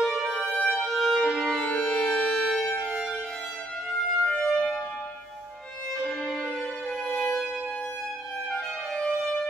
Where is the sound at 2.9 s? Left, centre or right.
Centre.